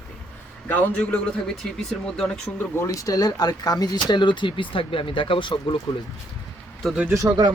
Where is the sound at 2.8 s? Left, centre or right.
Left.